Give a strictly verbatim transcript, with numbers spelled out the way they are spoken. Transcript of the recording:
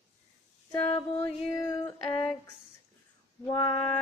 W X Y.